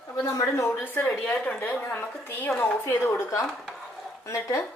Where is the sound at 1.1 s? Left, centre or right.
Centre; by 4.6 s left.